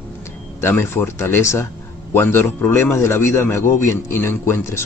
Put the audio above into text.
Dame fortaleza cuando los problemas de la vida me agobien y no encuentre